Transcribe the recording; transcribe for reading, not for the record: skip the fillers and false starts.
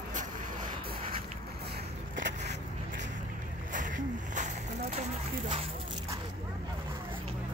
A lot of mosquito.